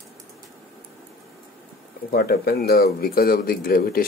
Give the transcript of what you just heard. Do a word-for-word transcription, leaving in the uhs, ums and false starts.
What happened? The because of the gravitation.